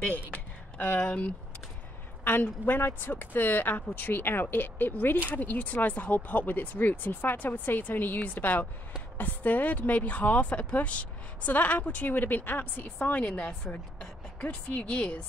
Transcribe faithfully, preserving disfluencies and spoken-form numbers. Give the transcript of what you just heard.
big. Um, and when I took the apple tree out, it, it really hadn't utilised the whole pot with its roots. In fact, I would say it's only used about a third, maybe half at a push. So that apple tree would have been absolutely fine in there for a, a good few years.